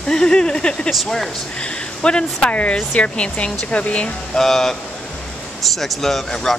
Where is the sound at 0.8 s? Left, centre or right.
Centre.